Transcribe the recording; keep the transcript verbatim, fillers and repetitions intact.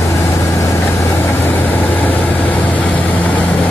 (no speech)